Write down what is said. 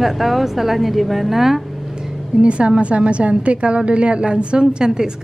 Nggak tahu salahnya di mana. Ini sama-sama cantik, kalau dilihat langsung cantik sekali.